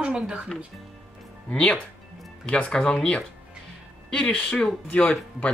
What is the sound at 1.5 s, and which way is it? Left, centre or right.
Speech, centre.